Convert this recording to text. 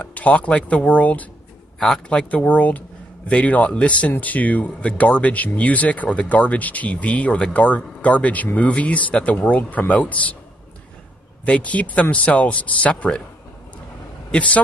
Talk like the world, act like the world. They do not listen to the garbage music or the garbage TV or the garbage movies that the world promotes. They keep themselves separate. If